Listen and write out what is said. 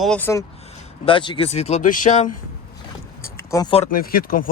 Olufsen, датчики світла доща, комфортний вхід, комфортний.